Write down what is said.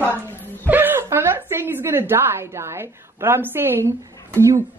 I'm not saying he's gonna die, but I'm saying you.